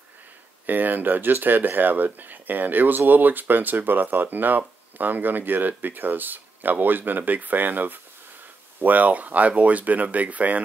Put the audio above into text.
And I just had to have it. And it was a little expensive, but I thought, nope, I'm going to get it because I've always been a big fan of, well, I've always been a big fan.